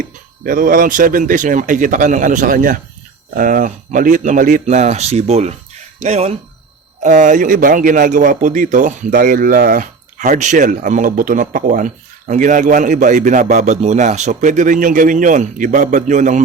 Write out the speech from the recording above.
Pero around 7 days may makikita ka ng ano sa kanya. Maliit na maliit na sibol. Ngayon, yung iba ang ginagawa po dito dahil hard shell ang mga buto ng pakwan, ang ginagawa ng iba ay binababad muna. So pwede rin yung gawin yon. Ibabad nyo ng